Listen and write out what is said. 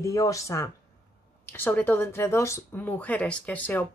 Envidiosa, sobre todo entre dos mujeres que se